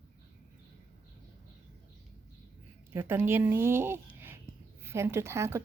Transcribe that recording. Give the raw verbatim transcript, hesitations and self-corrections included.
เดี๋ยวตอนเย็นนี้ แฟนจุฑาก็